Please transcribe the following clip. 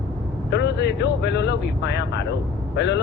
တို့လို့ဆိုရင်တို့ဘယ်လိုလုပ်ပြီးပိုင်ရမှာတော့ဘယ်လို